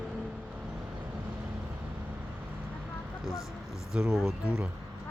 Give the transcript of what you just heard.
Здорова дура.